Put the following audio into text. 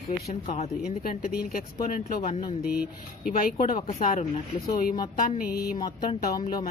Equation కాదు, ఎందుకంటే దీనికి ఎక్స్పోనెంట్లో 1 ఉంది, ఈ వై కూడా ఒకసారి ఉన్నట్లు. సో ఈ మొత్తాన్ని ఈ మొత్తం టర్మ్లో.